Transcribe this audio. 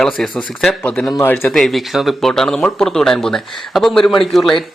Season 6 11 ആഴ്ചത്തെ eviction റിപ്പോർട്ടാണ് നമ്മൾ പുറത്തുവിടാൻ പോകുന്നത്. അപ്പം ഒരു മണിക്കൂറിൽ.